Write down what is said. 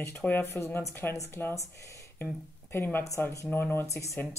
Nicht teuer für so ein ganz kleines Glas. Im Pennymarkt zahle ich 99 Cent.